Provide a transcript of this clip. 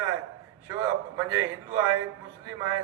आहे, म्हणजे हिंदू आहेत, मुस्लिम आहेत.